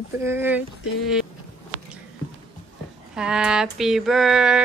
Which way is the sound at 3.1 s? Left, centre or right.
Centre.